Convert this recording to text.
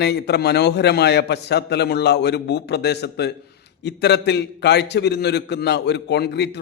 ഇത്ര മനോഹരമായ പശ്ചാത്തലമുള്ള ഒരു ഭൂപ്രദേശത്ത് ഇത്തരത്തിൽ കാഴ്ച വിരുന്നൊരുക്കുന്ന ഒരു കോൺക്രീറ്റ്.